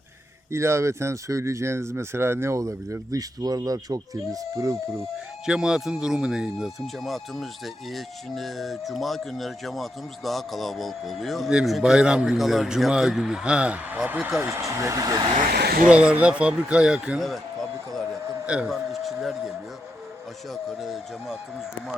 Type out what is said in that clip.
İlaveten söyleyeceğiniz mesela ne olabilir? Dış duvarlar çok temiz, pırıl pırıl. Cemaatin durumu ne İmdat'ım? Cemaatimiz de iyi. Şimdi cuma günleri cemaatimiz daha kalabalık oluyor. Değil mi? Çünkü fabrikalar Bayram günleri, cuma yakın. günü. Ha. Fabrika işçileri geliyor. Buralarda fabrika yakın. Evet, fabrikalar yakın. Evet. Buradan işçiler geliyor. Aşağı yukarı cemaatimiz cuma